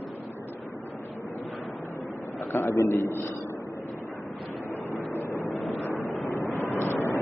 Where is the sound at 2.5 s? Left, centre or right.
Left.